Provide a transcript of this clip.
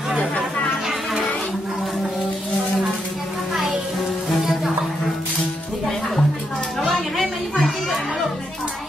ระวังอย่าให้มันพันจิ้มเลยนะลูก